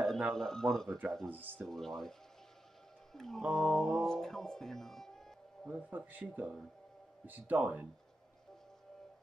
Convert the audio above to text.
Now that one of her dragons is still alive. Oh, it's comfy enough. Where the fuck is she going? Is she dying?